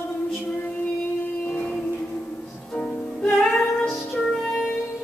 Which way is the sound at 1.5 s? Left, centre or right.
Left.